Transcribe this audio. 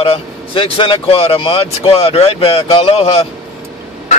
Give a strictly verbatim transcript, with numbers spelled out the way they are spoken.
Six and a quarter, Mod Squad, right back. Aloha.